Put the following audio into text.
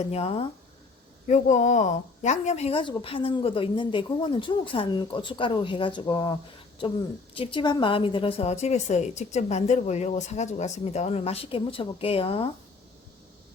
요거 양념 해가지고 파는 것도 있는데 그거는 중국산 고춧가루 해가지고 좀 찝찝한 마음이 들어서 집에서 직접 만들어 보려고 사가지고 왔습니다. 오늘 맛있게 무쳐 볼게요.